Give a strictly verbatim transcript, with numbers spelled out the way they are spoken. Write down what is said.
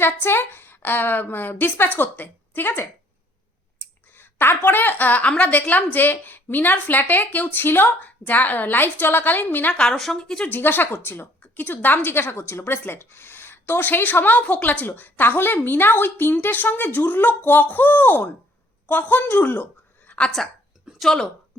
যাচ্ছে ডিসপ্যাচ করতে, ঠিক আছে? তারপরে আমরা দেখলাম যে মিনার ফ্ল্যাটে কেউ ছিল, যা লাইভ চলাকালীন মিনা কারোর সঙ্গে কিছু জিজ্ঞাসা করছিল, কিছু দাম জিজ্ঞাসা করছিল ব্রেসলেট। তো সেই সময়ও ফোকলা ছিল। তাহলে মিনা ওই তিনটের সঙ্গে জুড়লো কখন? কখন জুড়লো? আচ্ছা চলো।